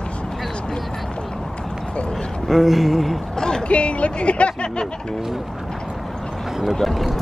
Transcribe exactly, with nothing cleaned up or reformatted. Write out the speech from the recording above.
I look good, huh, King? Oh, King, look at you, look, King. Look.